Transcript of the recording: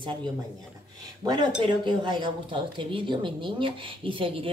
Yo mañana. Bueno, espero que os haya gustado este vídeo, mis niñas, y seguiré.